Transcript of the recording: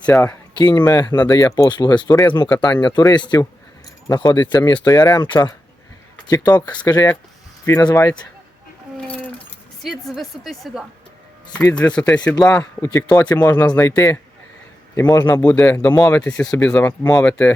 Кіньми, надає послуги з туризму, катання туристів. Знаходиться місто Яремча. Тікток, скажи, як він називається? Світ з висоти сідла. Світ з висоти сідла. У Тіктоці можна знайти і можна буде домовитися собі, замовити.